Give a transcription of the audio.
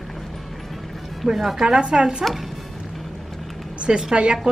Bueno, acá la salsa se está ya